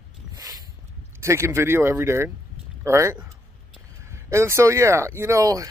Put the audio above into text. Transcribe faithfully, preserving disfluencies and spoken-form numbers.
Taking video every day, right? And so, yeah, you know,